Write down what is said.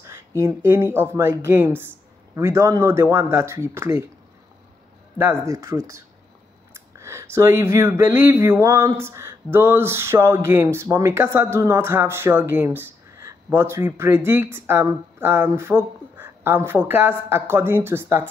In any of my games. We don't know the one that we play. That's the truth. So if you believe you want those sure games, Mommy Casa do not have sure games, but we predict and forecast according to statistics.